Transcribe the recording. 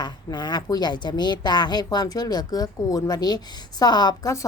นะผู้ใหญ่จะเมตตาให้ความช่วยเหลือเกื้อกูลวันนี้สอบก็ส